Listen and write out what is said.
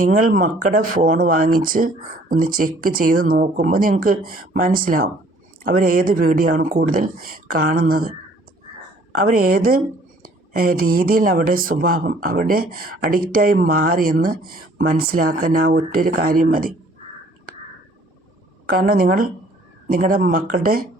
നിങ്ങൾ മക്കളുടെ ഫോൺ വാങ്ങിച്ച് ഒന്ന് ചെക്ക് ചെയ്ത് നോക്കുമ്പോൾ നിങ്ങൾക്ക് മനസ്സിലാവും അവരേത് വീഡിയോ ആണ് കൂടുതൽ കാണുന്നത്, അവരേത് രീതിയിൽ അവരുടെ സ്വഭാവം, അവരുടെ അഡിക്റ്റായി മാറിയെന്ന് മനസ്സിലാക്കാൻ ആ ഒറ്റൊരു കാര്യം മതി. കാരണം നിങ്ങൾ നിങ്ങളുടെ മക്കളുടെ.